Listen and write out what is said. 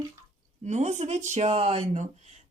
Ну, звичайно.